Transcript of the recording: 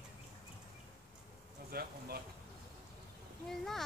How's that one look? It's not.